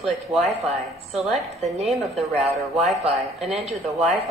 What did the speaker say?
Click Wi-Fi, select the name of the router Wi-Fi, and enter the Wi-Fi.